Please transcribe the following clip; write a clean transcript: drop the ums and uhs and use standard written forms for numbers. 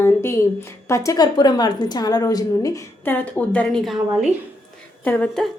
అంటే పచ్చకర్పూరం వాడుతుంది చాలా రోజుల నుండి. తర్వాత ఉద్దరణి కావాలి. తర్వాత.